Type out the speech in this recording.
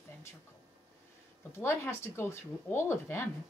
Ventricle. The blood has to go through all of them.